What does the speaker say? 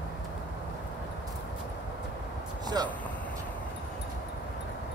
So.